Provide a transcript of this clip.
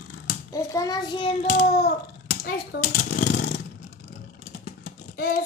Están haciendo esto. Es